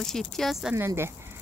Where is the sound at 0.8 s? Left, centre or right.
Right.